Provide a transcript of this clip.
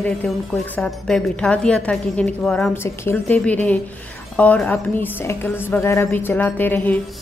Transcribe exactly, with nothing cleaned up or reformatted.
रहे थे, उनको एक साथ पे बिठा दिया था कि जिनके वो आराम से खेलते भी रहें और अपनी साइकिल्स वगैरह भी चलाते रहें।